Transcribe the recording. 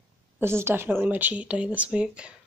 This is definitely my cheat day this week.